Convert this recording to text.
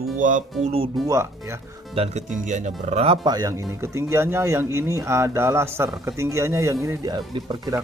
22 ya. Dan ketinggiannya berapa yang ini? Ketinggiannya yang ini adalah ketinggiannya yang ini diperkirakan.